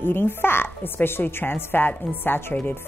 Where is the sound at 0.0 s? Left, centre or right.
Left.